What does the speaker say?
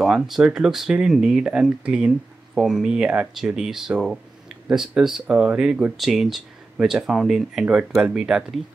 On. So it looks really neat and clean for me actually. So this is a really good change which I found in Android 12 Beta 3.